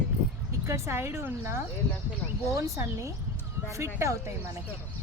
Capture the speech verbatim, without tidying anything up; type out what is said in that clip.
ఇక్కడ సైడ్ ఉన్న బోన్స్ అన్నీ ఫిట్ అవుతాయి మనకి.